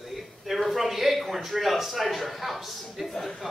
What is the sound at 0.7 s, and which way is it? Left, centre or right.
A man's voice, centre.